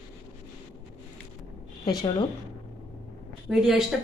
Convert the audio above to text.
കഴിച്ചോളൂ. വീഡിയോ.